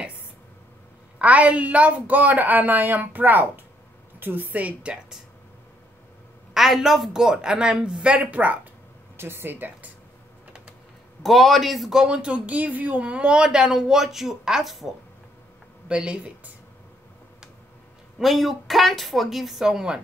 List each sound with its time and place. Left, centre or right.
1.2 s a woman's voice: right
6.5 s speech: centre; by 8.5 s right
9.1 s speech: right
11.2 s speech: centre
15.9 s speech: centre
18.2 s speech: centre